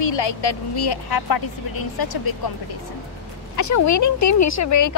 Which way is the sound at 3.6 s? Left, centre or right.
Left.